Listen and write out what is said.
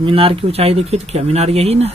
मीनार की ऊंचाई देखिए तो क्या मीनार यही ना।